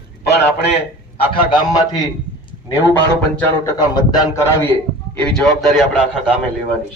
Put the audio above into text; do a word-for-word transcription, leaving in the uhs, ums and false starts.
પણ આપણે આખા ગામમાંથી નેવું બાણું પંચાણું ટકા મતદાન કરાવીએ એવી જવાબદારી આપણે આખા ગામે લેવાની છે.